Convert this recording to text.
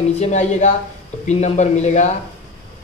नीचे में आइएगा तो पिन नंबर मिलेगा।